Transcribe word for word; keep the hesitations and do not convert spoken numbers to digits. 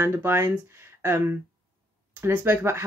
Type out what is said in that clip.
Amanda Bynes. Um, and I spoke about how